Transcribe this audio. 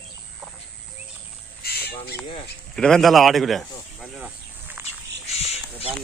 এটা বেন্দালা আটে করে।